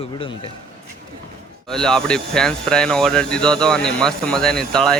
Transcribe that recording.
પીડ્યું ને તે. એટલે આપણી ફ્રેન્ચ ફ્રાયનો ઓર્ડર દીધો હતો અને મસ્ત મજાની તળાઈ.